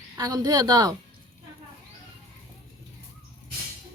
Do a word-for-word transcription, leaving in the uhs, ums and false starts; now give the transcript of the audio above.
এখন ধুয়ে দাও।